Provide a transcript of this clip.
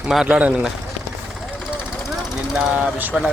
మాట్లాడాను నిన్న. నిన్న విశ్వనగర్.